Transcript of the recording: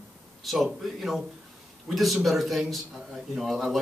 So, you know, we did some better things. I like.